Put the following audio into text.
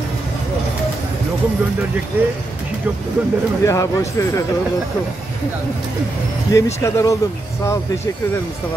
Lokum gönderecekti. İşi çoktu, gönderemedi. Ya boş ver lokum. Yemiş kadar oldum. Sağ ol, teşekkür ederim Mustafa.